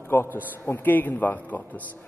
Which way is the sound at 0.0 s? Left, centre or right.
Left.